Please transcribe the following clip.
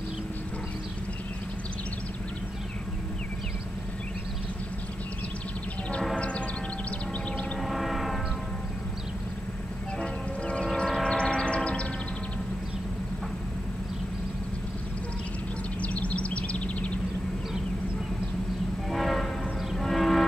(no speech)